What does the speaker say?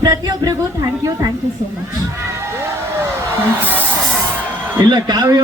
ಪ್ರತಿಯೊಬ್ಬರಿಗೂ thank you, thank you so much. ಇಲ್ಲ, ಕಾವ್ಯ.